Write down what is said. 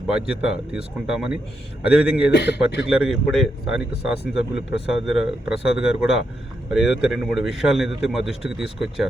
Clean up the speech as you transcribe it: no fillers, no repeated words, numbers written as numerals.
బాధ్యత తీసుకుంటామని, అదేవిధంగా ఏదైతే పర్టికులర్గా ఇప్పుడే స్థానిక శాసనసభ్యులు ప్రసాద్ గారు కూడా మరి ఏదైతే 2-3 విషయాలను ఏదైతే మా దృష్టికి తీసుకొచ్చారు.